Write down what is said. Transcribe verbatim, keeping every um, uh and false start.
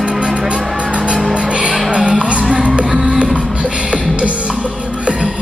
At ease my mind to see your face.